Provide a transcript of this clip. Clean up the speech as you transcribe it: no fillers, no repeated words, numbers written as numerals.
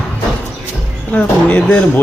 মেয়েদের।